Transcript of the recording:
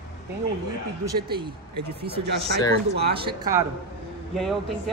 Tem o lip do GTI. É difícil de achar. Certo. E quando acha é caro. E aí eu tentei.